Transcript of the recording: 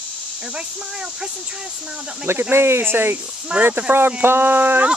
Everybody smile. Preston, try to smile. Don't make Look at me. Say, we're at the frog pond.